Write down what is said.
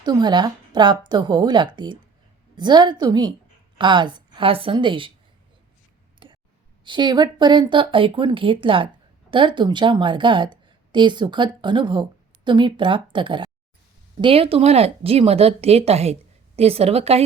तुम्हाला प्राप्त होऊ लागतील. जर तुम्ही आज हा संदेश शेवटपर्यंत ऐकून घेतलात तर तुमच्या मार्गात ते सुखद अनुभव तुम्ही प्राप्त करा. देव तुम्हाला जी मदत देत आहेत ते सर्व काही.